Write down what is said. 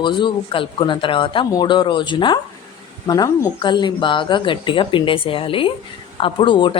రోజు కలుపుకున్న తర్వాత మూడో రోజున మనం ముక్కల్ని బాగా గట్టిగా పిండేసేయాలి. అప్పుడు ఊట.